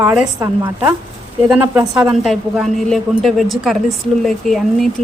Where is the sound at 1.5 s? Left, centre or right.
Centre.